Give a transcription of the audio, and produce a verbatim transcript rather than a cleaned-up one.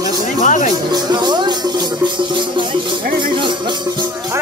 नहीं भाग गई।